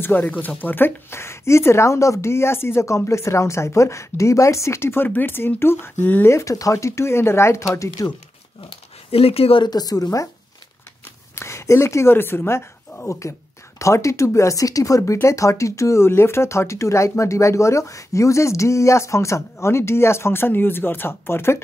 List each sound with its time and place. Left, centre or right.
0.0 s speech: left
6.2 s speech: left
9.6 s a woman's voice: left
11.3 s speech: left